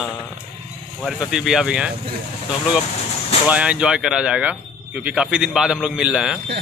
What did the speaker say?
हमारे सती भैया भी हैं, तो हम लोग अब थोड़ा यहाँ एंजॉय करा जाएगा क्योंकि काफ़ी दिन बाद हम लोग मिल रहे हैं।